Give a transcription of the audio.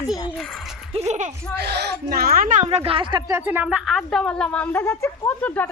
না না, আমরা ঘাস কাটতে যাচ্ছি না, আমরা আড্ডা মারলাম। আমরা যাচ্ছি কচুর ডাঁটা।